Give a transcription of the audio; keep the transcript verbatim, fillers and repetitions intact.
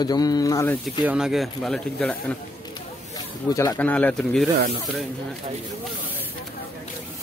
ᱡᱚᱢ ᱱᱟᱜ ᱞᱮ ᱪᱤᱠᱟᱹᱭᱟ ᱚᱱᱟᱜᱮ ᱵᱟᱞᱮ ᱴᱷᱤᱠ ᱫᱟᱲᱮᱭᱟᱜ ᱠᱟᱱᱟ᱾ ᱩᱱᱠᱩ ᱪᱟᱞᱟᱜ ᱠᱟᱱᱟ ᱟᱞᱮ ᱟᱹᱛᱩ ᱨᱮᱱ ᱜᱤᱫᱽᱨᱟᱹ ᱟᱨ ᱱᱚᱛᱮ ᱨᱮ ᱤᱧ ᱦᱚᱸ ᱢᱮᱱᱟᱜ ᱠᱟᱹᱫᱤᱧ ᱜᱮᱭᱟ᱾